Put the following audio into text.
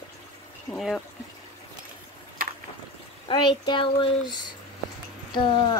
Yep. Alright, that was the